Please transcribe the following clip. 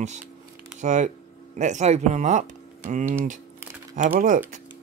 So let's open them up and have a look.